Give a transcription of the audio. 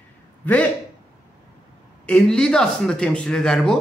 Ve evliliği de aslında temsil eder bu.